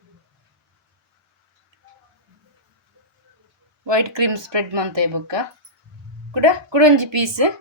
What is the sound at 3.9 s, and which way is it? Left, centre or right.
Speech, right.